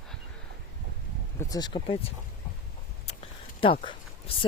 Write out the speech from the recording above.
Бо це ж капець. Так, все.